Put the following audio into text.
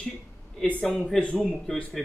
Esse é um resumo que eu escrevi.